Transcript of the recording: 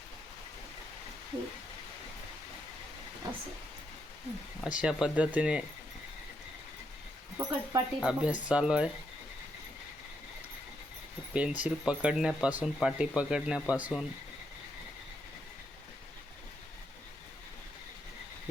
हे असं. अशा पद्धतीने पकड पाटी. अभ्यास चालू आहे. पेन्सिल पकडण्यापासून, पाटी पकडण्यापासून.